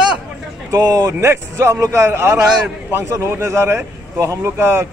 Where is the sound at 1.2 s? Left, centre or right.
Right.